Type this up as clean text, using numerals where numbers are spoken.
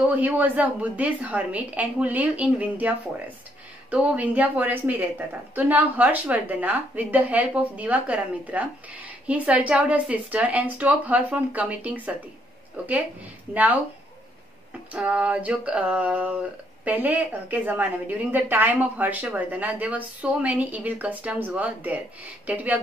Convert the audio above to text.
तो he was a Buddhist hermit and who live in Vindhya forest. तो वो Vindhya forest में रहता था। तो now Harshavardhana with the help of Divakara Mitra he search out her sister and stop her from committing sati. Okay, now जो पहले के ज़माने में during the time of Harshavardhana there were so many evil customs were there that we are